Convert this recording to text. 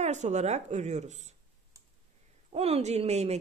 Ters olarak örüyoruz. 10. ilmeğime.